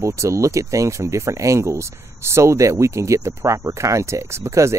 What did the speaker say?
To look at things from different angles so that we can get the proper context. Because